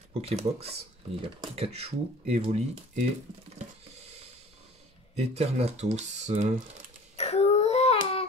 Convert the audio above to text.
Pokébox. Il y a Pikachu, Evoli et Eternatus. Quoi?